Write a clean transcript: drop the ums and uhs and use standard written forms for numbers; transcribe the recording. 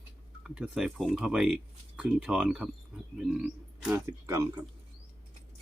ก็จะใส่ผงเข้าไปอีกครึ่งช้อนครับ เป็น50 กรัมครับ